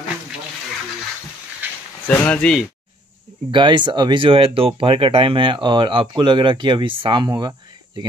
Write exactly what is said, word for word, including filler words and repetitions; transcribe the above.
चलना जी। गाइस अभी जो है दोपहर का टाइम है और आपको लग रहा कि अभी शाम होगा, लेकिन।